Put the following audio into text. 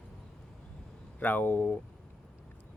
เรา